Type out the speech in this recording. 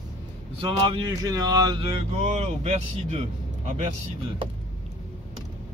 Nous sommes avenue Général de Gaulle au Bercy 2. À Bercy 2.